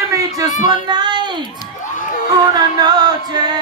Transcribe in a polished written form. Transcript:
Me just one night, una noche.